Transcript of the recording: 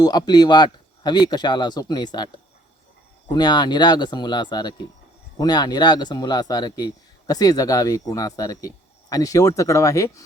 आपली वाट, हवी कशाला स्वप्ने साट. कुण्या निरागस मुलासारखे, कुण्या निरागस मुलासारखे, कसे जगावे कुणासारखे. आणि शेवटचं कडवं आहे.